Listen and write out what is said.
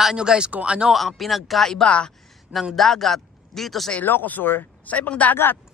Nyo guys kung ano ang pinagkaiba ng dagat dito sa Ilocos Sur sa ibang dagat.